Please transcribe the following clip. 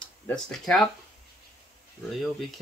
That's the cap. Ryobi.